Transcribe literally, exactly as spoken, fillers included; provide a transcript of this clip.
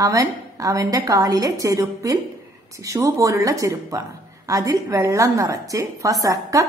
അവൻ അവന്റെ കാലിലെ ചെരുപ്പിൽ, ഷൂ പോലുള്ള ചെരുപ്പാണ്, അതിൽ വെള്ളം നിറച്ച് ഫസക്ക.